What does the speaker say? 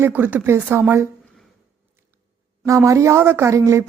குறித்து பேசாமல் நாம் அறியாத காரியங்களை.